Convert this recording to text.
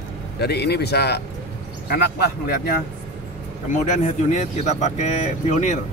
Jadi ini bisa enak lah melihatnya. Kemudian head unit kita pakai Pioneer.